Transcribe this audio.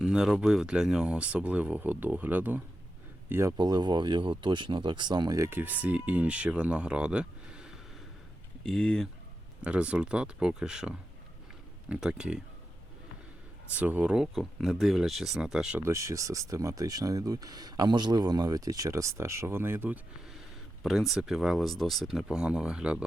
Не робив для нього особливого догляду. Я поливав його точно так само, як і всі інші виногради. І результат поки що такий. Цього року, не дивлячись на те, що дощі систематично йдуть, а можливо, навіть і через те, що вони йдуть, в принципі, Велес досить непогано виглядає.